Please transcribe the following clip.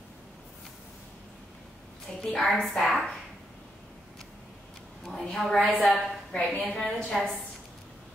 Take the arms back. We'll inhale, rise up, right knee in front of the chest.